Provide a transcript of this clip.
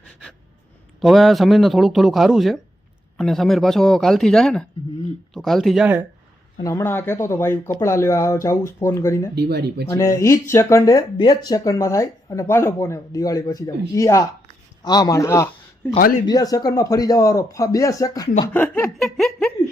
તો હવે સમીરને થોડુંક થોડુંક સારું છે અને સમીર પાછો કાલથી જાય ને, તો કાલથી જાહે. અને હમણાં કહેતો હતો ભાઈ કપડાં લેવા જવું ફોન કરીને. દિવાળી પછી. અને એ જ સેકન્ડે 2 જ સેકન્ડમાં થાય અને પાછો ફોન આવ્યો, દિવાળી પછી જાઉં. ઈ આ માણ આ ખાલી 2 સેકન્ડમાં ફરી જવા વાળો, 2 સેકન્ડમાં.